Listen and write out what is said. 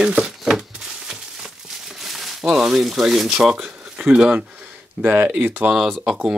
Valamint megint csak külön, de itt van az akkumulátor.